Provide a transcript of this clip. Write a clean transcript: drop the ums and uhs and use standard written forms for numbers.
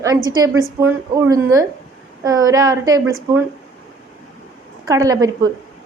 5 table spoon ഉഴുന്ന്, ഒരു 6 table spoon കടലപ്പരിപ്പ്.